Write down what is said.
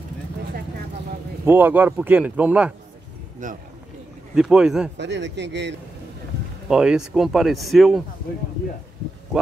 Vou agora pro Kenneth, vamos lá? Não. Depois, né? Farina, quem ganha? Ó, esse compareceu.